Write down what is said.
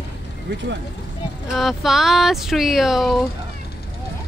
Which one? Fast Trio.